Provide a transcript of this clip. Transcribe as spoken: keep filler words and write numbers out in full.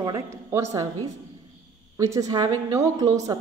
Product or service which is having no close.